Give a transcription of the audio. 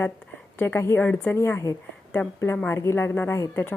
ज्या काही अडचणी आहेत त्या आपल्या मार्गी लागणार आहेत. त्याच्या.